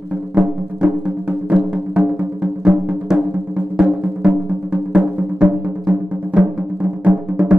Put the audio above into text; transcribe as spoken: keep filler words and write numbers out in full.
(no speech)